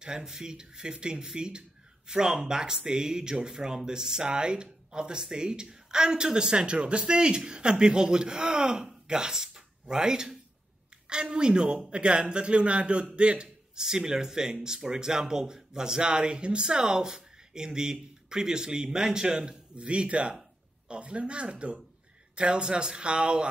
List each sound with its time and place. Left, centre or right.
0.0 s a man's voice: centre